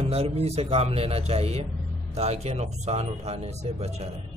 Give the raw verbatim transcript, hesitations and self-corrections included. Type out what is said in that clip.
नरमी से काम लेना चाहिए ताकि नुकसान उठाने से बचा रहे।